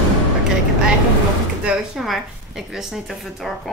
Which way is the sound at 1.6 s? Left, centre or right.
Centre.